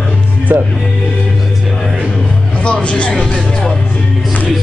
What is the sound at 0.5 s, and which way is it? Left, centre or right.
Speech, right.